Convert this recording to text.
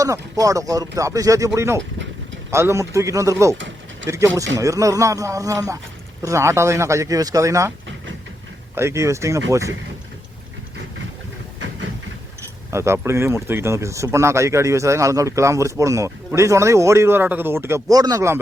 போட கருப்பு அப்படியே சேர்த்தி பிடிக்கணும். அதில் மட்டும் தூக்கிட்டு வந்துருக்குதோ. இருக்க பிடிச்சிங்க. இருந்தா இருந்தா இருந்தா இருந்தா இருந்தா இருந்தா ஆட்டாதீங்கன்னா, கையை வச்சுக்காதீங்கன்னா, கைக்கு வச்சிட்டிங்கன்னா போச்சு. அது கப்பலிங்களையும் முட்டு தூக்கிட்டு வந்து சுப்பண்ணா கைக்கு அடி வச்சாங்க. ஆளுங்க அப்படி கிளாம்பு வச்சு போடுங்க. இப்படின்னு சொன்னதே ஓடிடுவார் ஆட்டக்குது. ஓட்டுக்க போடுனா கிளாம்பு.